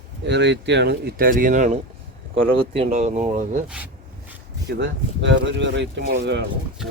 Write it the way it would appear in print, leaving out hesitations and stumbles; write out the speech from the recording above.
വെറൈറ്റിയാണ്, ഇറ്റാലിയനാണ്, കൊലകുത്തി ഉണ്ടാകുന്ന മുളക്. ഇത് വേറൊരു വെറൈറ്റി മുളകാണ്.